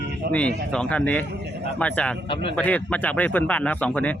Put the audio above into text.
นี่สองท่านนี้ มาจากประเทศเพื่อนบ้านนะครับสองคนนี้